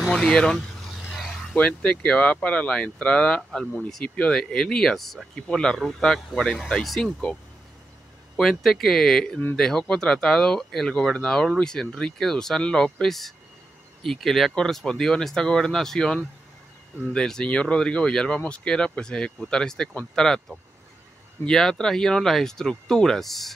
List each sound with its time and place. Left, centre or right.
0.0 s speech: centre
8.4 s speech: centre